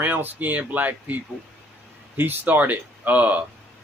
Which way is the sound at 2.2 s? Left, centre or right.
Right.